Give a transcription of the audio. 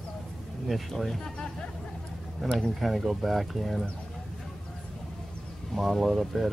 initially. Then I can kind of go back in and model it a bit.